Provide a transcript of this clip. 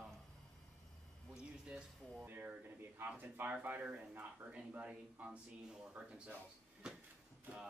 We'll use this for they're going to be a competent firefighter and not hurt anybody on scene or hurt themselves.